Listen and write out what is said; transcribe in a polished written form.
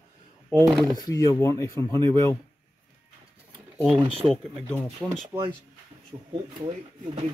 All with a 3-year warranty from Honeywell, all in stock at McDonald Plumbing Supplies. So hopefully you'll be